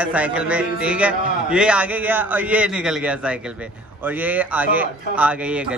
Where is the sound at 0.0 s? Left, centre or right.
Centre.